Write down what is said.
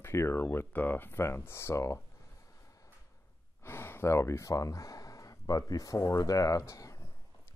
Here with the fence, so that'll be fun. But before that,